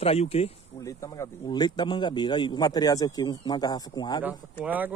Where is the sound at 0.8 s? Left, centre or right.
Centre.